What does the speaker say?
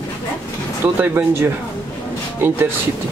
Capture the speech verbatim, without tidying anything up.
Tutaj będzie Intercity.